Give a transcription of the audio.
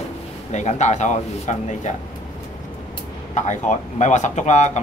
嚟緊大手我要跟呢隻，大概唔係話十足啦，咁。